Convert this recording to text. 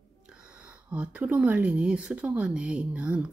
투르말린이 수족 안에 있는.